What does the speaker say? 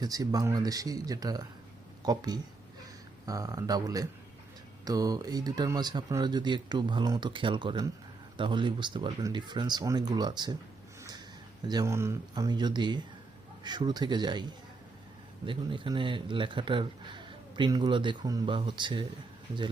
দেখেছি বাংলাদেশি যেটা copy double A. তো এই দুটার মাঝে আপনারা যদি একটু ভালো মতো খেয়াল করেন তাহলেই বুঝতে পারবেন ডিফারেন্স অনেকগুলো আছে। যেমন আমি যদি শুরু থেকে যাই, দেখুন এখানে লেখাটার প্রিন্টগুলো দেখুন বা হচ্ছে যে।